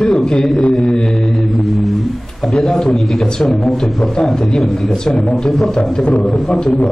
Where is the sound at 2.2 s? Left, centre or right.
Centre.